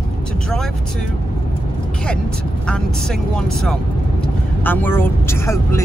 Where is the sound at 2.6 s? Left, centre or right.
Centre.